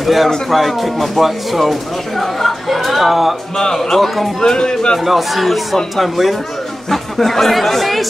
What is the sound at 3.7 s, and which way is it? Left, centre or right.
Speech, centre.